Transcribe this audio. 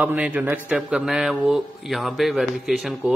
आपने जो next step करना है वो यहाँ पे वेरिफिकेशन कोड।